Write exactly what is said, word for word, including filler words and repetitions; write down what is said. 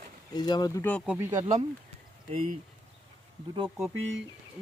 এই যে আমরা দুটো কপি কাটলাম, এই দুটো কপি।